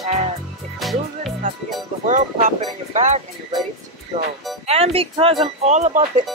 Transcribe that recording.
And if you lose it, it's not the end of the world. Pop it in your bag and you're ready to go. And because I'm all about the